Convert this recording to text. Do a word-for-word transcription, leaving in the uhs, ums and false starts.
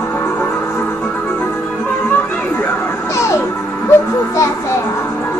Mamma mia! Hey, who put that there?